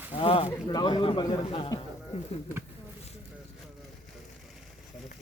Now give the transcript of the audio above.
ಅವ್ರು ಇವ್ರು ಬರ್ತಾರೆ.